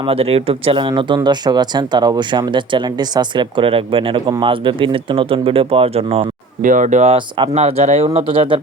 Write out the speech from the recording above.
আমাদের ইউটিউব চ্যানেলে নতুন দর্শক আছেন তারা অবশ্যই আমাদের চ্যানেলটি সাবস্ক্রাইব করে রাখবেন এরকম মাসব্যাপী নিত্য নতুন ভিডিও পাওয়ার জন্য। ভিউয়ার্স, আপনারা যারা এই উন্নত জাতের